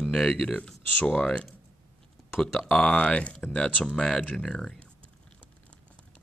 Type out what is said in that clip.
Negative. So I put the I, and that's imaginary.